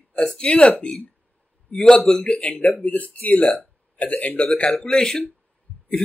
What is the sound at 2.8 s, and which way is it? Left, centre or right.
A man's voice, left.